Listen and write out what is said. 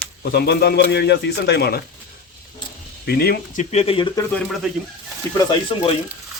അപ്പോൾ സംഭവം എന്താന്ന് പറഞ്ഞു കഴിഞ്ഞാൽ സീസൺ ടൈമാണ്. പിന്നെയും ചിപ്പിയൊക്കെ എടുത്തെടുത്ത് വരുമ്പോഴത്തേക്കും ചിപ്പിയുടെ സൈസും കുറയും.